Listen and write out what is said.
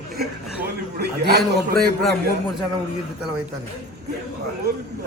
ಅದೇನು ಒಬ್ಬರೇ ಇಬ್ಬರ, ಮೂರು ಮೂರು ಜನ ಹುಡುಗಿರ್ ಜೊತೆಲ್ಲ ಹೋಯ್ತಾನೆ.